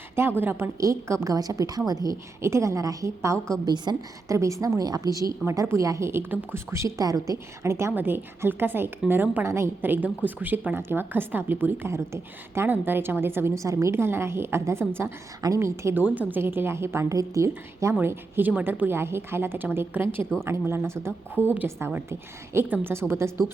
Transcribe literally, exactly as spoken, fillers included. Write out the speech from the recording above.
त्या अगोदर आपण एक कप गव्हाच्या पिठामध्ये इथे घालणार आहे पाव कप बेसन. तर बेसनामुळे आपली जी मटरपुरी आहे एकदम खुसखुशीत तयार होते आणि त्यामध्ये हलकासा एक नरमपणा नाही तर एकदम खुसखुशीतपणा किंवा खस्ता आपली पुरी तयार होते. त्यानंतर याच्यामध्ये चवीनुसार मीठ घालणार आहे अर्धा चमचा आणि मी इथे दोन चमचे घेतलेले आहे पांढरे तीळ. यामुळे ही जी मटरपुरी आहे खायला त्याच्यामध्ये क्रंच येतो आणि मुलांनासुद्धा खूप जास्त आवडते. एक चमचा सोबतच तूप.